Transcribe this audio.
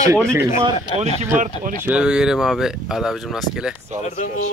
12 Mart, 12 Mart, 12 Şöyle bir göreyim abi. Hadi abicim rastgele. Sağ olasın.